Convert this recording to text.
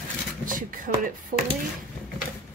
to coat it fully.